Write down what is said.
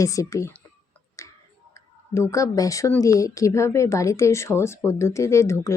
Recipe. 2 cup বেসন দিয়ে কিভাবে বাড়িতে সহজ পদ্ধতিতে ধোকলা।